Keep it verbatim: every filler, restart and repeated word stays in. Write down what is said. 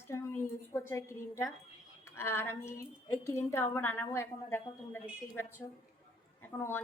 আমি ইউজ করছি এই ক্রিমটা, আর আমি এই ক্রিমটা আবার আনাবো এখনও। দেখো তোমরা দেখতেই পাচ্ছ এখনও।